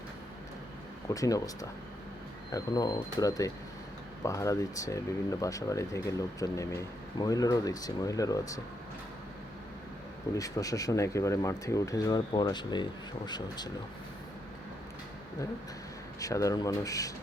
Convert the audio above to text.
কঠিন অবস্থা। এখনও উত্তরাতে পাহারা দিচ্ছে বিভিন্ন বাসাবাড়ি থেকে লোকজন নেমে, মহিলারাও দেখছি, মহিলারাও আছে। পুলিশ প্রশাসন একেবারে মাঠ থেকে উঠে যাওয়ার পর আসলে সমস্যা হচ্ছিল। সাধারণ মানুষ।